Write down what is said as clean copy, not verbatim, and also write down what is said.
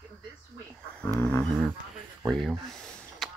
Well,